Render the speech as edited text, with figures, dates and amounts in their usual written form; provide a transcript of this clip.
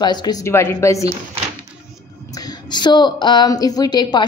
Y square is divided by z. So if we take partial